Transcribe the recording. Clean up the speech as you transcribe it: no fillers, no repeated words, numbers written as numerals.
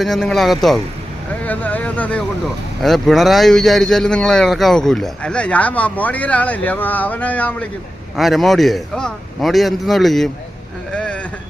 കഴിഞ്ഞാൽ നിങ്ങളകത്താകും. എന്നാ കൊണ്ടുപോ. അത് പിണറായി വിചാരിച്ചാലും നിങ്ങളെ ഇറക്കാൻ നോക്കൂല. അല്ല, ഞാൻ മോഡിയുടെ ആളല്ലേ, അവനെ ഞാൻ വിളിക്കും. ആരെ, മോഡിയെ? ആ. മോഡിയെ എന്തെന്ന് വിളിക്കും?